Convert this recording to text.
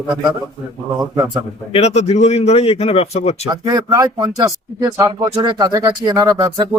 দোকানদার ভালোভাবে ব্যবসা করতে পারে। এরা তো দীর্ঘদিন ধরেই এখানে ব্যবসা করছে। আজকে প্রায় 50 থেকে 60 বছরের কাছাকাছি এনারা ব্যবসা।